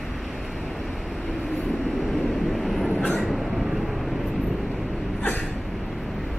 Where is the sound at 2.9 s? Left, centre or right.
Centre.